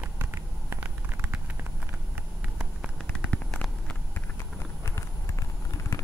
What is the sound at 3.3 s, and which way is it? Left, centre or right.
Vehicle, centre.